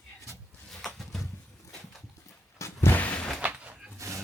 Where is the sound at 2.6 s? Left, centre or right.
Left.